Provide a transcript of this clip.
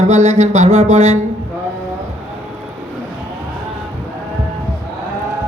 বারবার লেখেন, বারবার পড়েন।